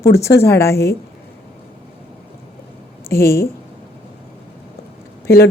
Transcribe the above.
पुढचं झाड आहे हे.